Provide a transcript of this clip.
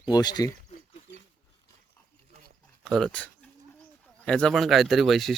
गोष्टी. खरंच याचा पण काहीतरी वैशिष्ट्य.